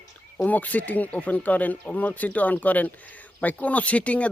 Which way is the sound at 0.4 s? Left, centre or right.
Left.